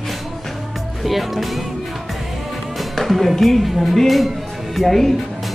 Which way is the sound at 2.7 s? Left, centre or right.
Centre.